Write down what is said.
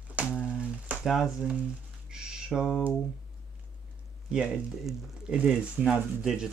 Doesn't show. Yeah, it is not digital.